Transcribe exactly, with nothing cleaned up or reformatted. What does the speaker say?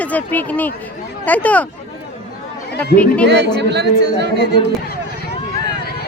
যে পিকনিক, তাই তো? এটা পিকনিক হচ্ছে।